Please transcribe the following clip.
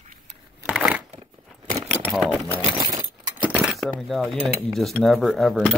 Oh man, $70 unit, you just never ever know.